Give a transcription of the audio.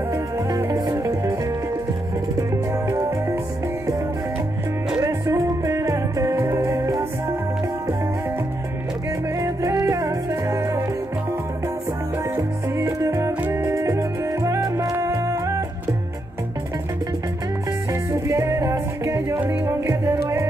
Logré superarte. Lo que me entregaste. Si te va bien o te va mal. Si supieras que yo río aunque te duela.